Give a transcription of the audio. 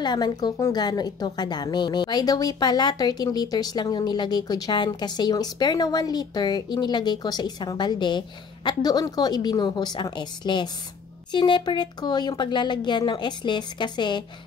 Malaman ko kung gaano ito kadami. By the way pala, 13 liters lang yung nilagay ko dyan kasi yung spare na 1 liter inilagay ko sa isang balde at doon ko ibinuhos ang S-less. Sineparate ko yung paglalagyan ng S-less kasi